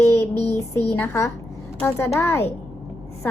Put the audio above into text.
B C นะคะ เราจะได้